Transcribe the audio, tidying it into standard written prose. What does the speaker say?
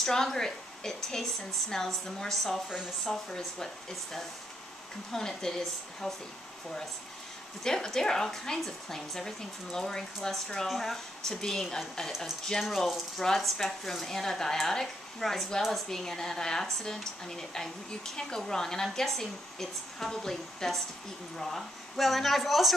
Stronger it tastes and smells, the more sulfur, and the sulfur is what is the component that is healthy for us. But there are all kinds of claims, everything from lowering cholesterol to being a general broad spectrum antibiotic, as well as being an antioxidant. I mean, you can't go wrong, and I'm guessing it's probably best eaten raw. Well, and I've also